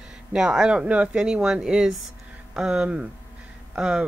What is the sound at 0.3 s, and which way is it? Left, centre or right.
A woman's voice, centre.